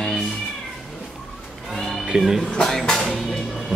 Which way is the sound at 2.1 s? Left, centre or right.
Right.